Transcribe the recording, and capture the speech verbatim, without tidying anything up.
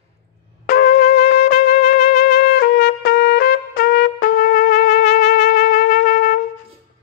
(no speech)